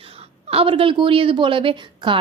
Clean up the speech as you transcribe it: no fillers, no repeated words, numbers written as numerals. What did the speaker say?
அவர்கள் கூறியது போலவே.